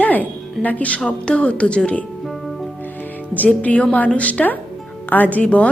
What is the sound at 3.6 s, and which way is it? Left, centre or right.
A woman's voice, left.